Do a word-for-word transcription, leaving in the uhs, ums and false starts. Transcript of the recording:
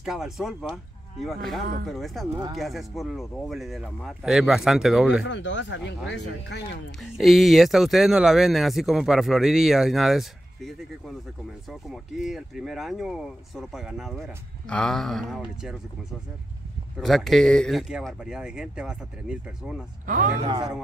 Buscaba el sol, va, iba girando, pero esta no, que hace es por lo doble de la mata. Es bastante doble. Bien frondosa, bien gruesa, el cáñamo. Y esta ustedes no la venden así como para florerías y nada de eso. Fíjese que cuando se comenzó, como aquí, el primer año, solo para ganado era. Ah. Ganado lechero se comenzó a hacer. Pero o sea que aquí a barbaridad de gente, va hasta tres mil personas. Ah. Ya comenzaron.